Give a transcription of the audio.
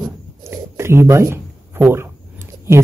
3/4। ये।